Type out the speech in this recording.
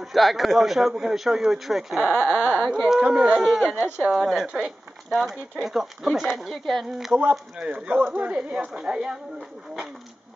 Well, we're going to show you a trick here. Okay. Come here. So you're gonna show the trick, doggy trick. You Go, come here. can Go up. Go up. Put it here. Yeah.